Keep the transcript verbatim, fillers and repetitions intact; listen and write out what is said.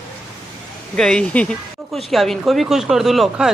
गई। तो खुश किया, अब इनको भी खुश कर दूँ। लो खा।